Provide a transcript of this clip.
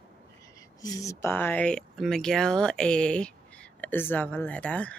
This is by Miguel A. Zavaleta.